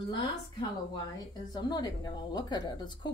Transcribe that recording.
Last colorway is, I'm not even going to look at it, it's called